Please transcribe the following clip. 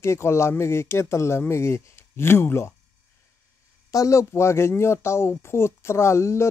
ကဲကီၤလၤမ့ၢ်ဂ့ၤ ကဲတလၢၤမ့ၢ်ဂ့ၤ လူၤလီၤ. တၢ်လၢပှၤကညီတၢ်အိၣ်ဖှိၣ်သရၣ်လၢ